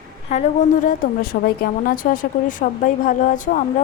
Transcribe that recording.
Hello বন্ধুরা, তোমরা সবাই কেমন আছো? আশা করি সবাই ভালো আছো। আমরা।